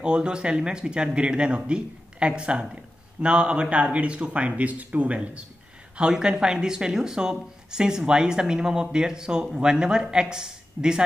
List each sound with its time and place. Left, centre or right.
0.0 s speech: centre